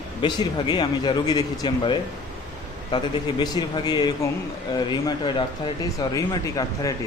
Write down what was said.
বেশিরভাগই আমি যা রুগী দেখি চেম্বারে, তাতে দেখি বেশিরভাগই এরকম রিউম্যাটয়েড আর্থারাইটিস আর রিউম্যাটিক আর্থারাইটিস।